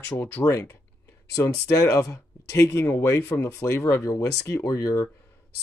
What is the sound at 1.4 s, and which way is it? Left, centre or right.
Speech, left.